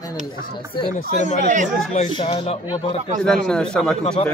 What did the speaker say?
إذن السلام عليكم ورحمة الله تعالى وبركاته. إذا السلام عليكم.